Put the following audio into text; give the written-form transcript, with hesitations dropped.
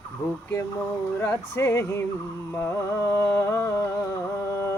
বুকে মোর আছে হিম্মত।